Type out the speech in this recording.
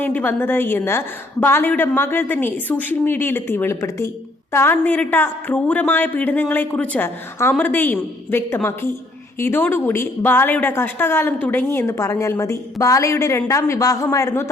വന്നത് എന്ന് ബാലയുടെ മകൾ തന്നെ സോഷ്യൽ മീഡിയയിലെത്തി വെളിപ്പെടുത്തി. താൻ നേരിട്ട ക്രൂരമായ പീഡനങ്ങളെക്കുറിച്ച് അമൃതയും വ്യക്തമാക്കി. ഇതോടുകൂടി ബാലയുടെ കഷ്ടകാലം തുടങ്ങിയെന്ന് പറഞ്ഞാൽ മതി. ബാലയുടെ രണ്ടാം വിവാഹമായിരുന്നു.